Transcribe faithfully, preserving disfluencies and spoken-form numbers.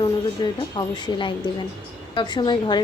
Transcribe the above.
অনুরোধ রইল, অবশ্যই লাইক দেবেন। সবসময় ঘরে।